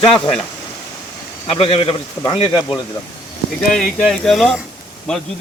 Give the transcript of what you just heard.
জাত হয় না। আপনাকে আমি এটা ভাঙে এটা বলে দিলাম। এটা হলো মানে যদি।